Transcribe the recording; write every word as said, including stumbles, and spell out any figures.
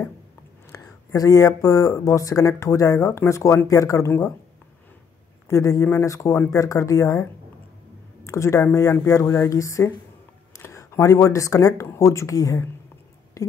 जैसे ये app watch से कनेक्ट हो जाएगा तो मैं इसको अनपेयर कर दूंगा। ये देखिए मैंने इसको अनपेयर कर दिया है। कुछ ही टाइम में ये अनपेयर हो जाएगी, इससे हमारी वॉच डिस्कनेक्ट हो चुकी है। ठीक।